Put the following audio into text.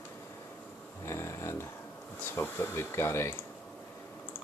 And let's hope that we've got a